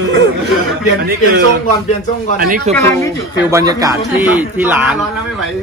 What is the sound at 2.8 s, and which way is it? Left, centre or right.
Speech, centre.